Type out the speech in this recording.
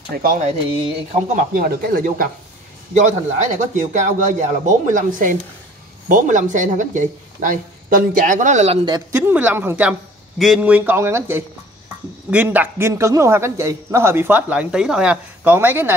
Thì con này thì không có mộc nhưng mà được cái là vô cặp. Voi Thành Lễ này có chiều cao rơi vào là 45 cm. 45 cm ha các anh chị. Đây, tình trạng của nó là lành đẹp 95%, ghin nguyên con nha các anh chị. Ghin đặc, ghin cứng luôn ha các anh chị. Nó hơi bị phết lại một tí thôi ha. Còn mấy cái này.